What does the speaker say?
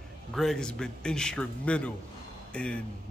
Greg has been instrumental in